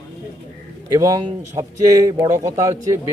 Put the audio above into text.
এবং সবচেয়ে বড় কথা হচ্ছে।